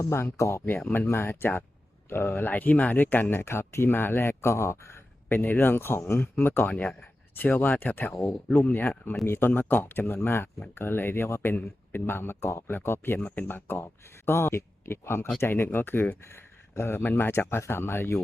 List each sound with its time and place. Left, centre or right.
0.0 s speech: left
5.3 s speech: left